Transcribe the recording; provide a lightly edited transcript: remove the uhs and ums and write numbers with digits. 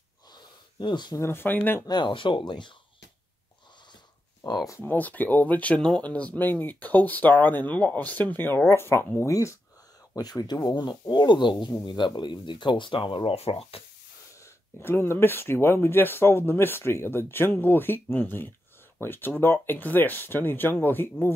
Yes, we're going to find out now, shortly. Oh, for most people, Richard Norton is mainly co-starring in a lot of Cynthia Rothrock movies, which we do own all of those movies, I believe, the co-star with Rothrock. Including the mystery one, we just solved the mystery of the Jungle Heat movie, which do not exist. Only Jungle Heat movie.